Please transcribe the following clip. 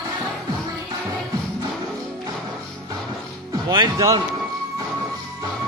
Point down.